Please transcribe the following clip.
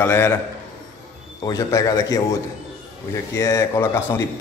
Galera, hoje a pegada aqui é outra. Hoje aqui é colocação de